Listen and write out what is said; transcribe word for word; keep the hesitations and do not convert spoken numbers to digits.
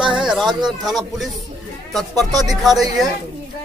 है। राजनगर थाना पुलिस तत्परता दिखा रही है।